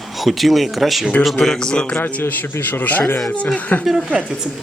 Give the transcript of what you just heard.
Хотіли як краще, вийшло як завжди. Бюрократія ще більше розширяється. Та ні, ну, яка бюрократія? Це